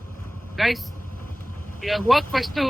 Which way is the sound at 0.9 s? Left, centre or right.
Left.